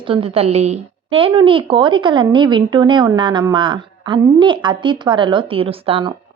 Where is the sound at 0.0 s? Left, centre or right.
Right.